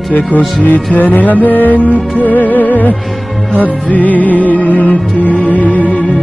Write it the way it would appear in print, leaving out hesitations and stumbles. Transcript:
Così teneramente avvinti.